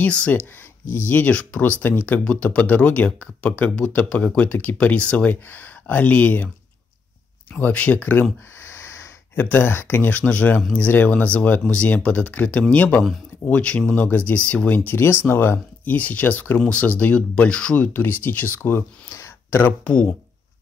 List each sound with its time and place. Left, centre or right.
0.0 s speech: centre
7.5 s speech: centre; by 9.1 s left
9.3 s speech: left
14.9 s speech: left
19.0 s a sound: left
19.5 s speech: centre